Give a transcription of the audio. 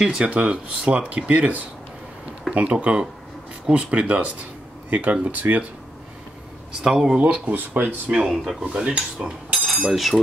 Это сладкий перец, он только вкус придаст и как бы цвет. Столовую ложку высыпайте смело на такое количество. Большую.